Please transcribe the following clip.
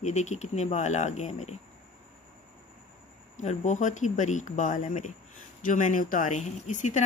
ये देखिए कितने बाल आ गए हैं मेरे, और बहुत ही बारीक बाल है मेरे जो मैंने उतारे हैं। इसी तरह।